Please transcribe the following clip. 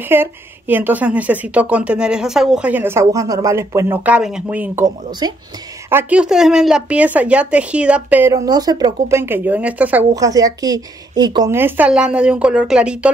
Tejer y entonces necesito contener esas agujas y en las agujas normales pues no caben, es muy incómodo, ¿sí? Aquí ustedes ven la pieza ya tejida, pero no se preocupen que yo en estas agujas de aquí y con esta lana de un color clarito.